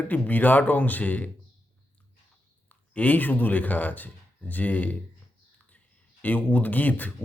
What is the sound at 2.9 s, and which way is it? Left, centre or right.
Speech, left.